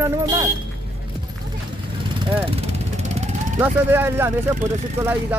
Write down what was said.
ए ल साथी, अहिले हामी यसो फोटोसुटको लागि।